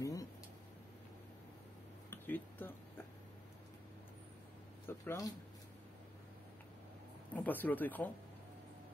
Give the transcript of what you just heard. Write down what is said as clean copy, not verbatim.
Ensuite, hop là. On passe sur l'autre écran.